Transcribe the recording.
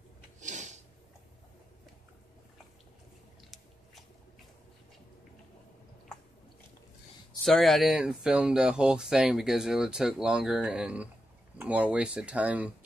Sorry I didn't film the whole thing because it would took longer and more waste of time.